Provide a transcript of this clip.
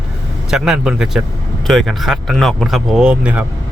จากนั้นเปิ้นก็จะจ้วยกั๋นขัดตังนอกปู้นครับผม นี่ครับ